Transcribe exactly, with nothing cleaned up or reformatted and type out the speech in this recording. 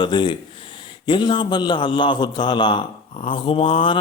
எல்லாம் வல்ல அல்லாஹு தாலா ஆகுமான.